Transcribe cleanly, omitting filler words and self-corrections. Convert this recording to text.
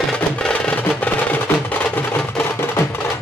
(no speech)